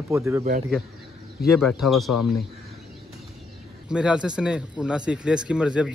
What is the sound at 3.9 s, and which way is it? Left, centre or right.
Speech, centre.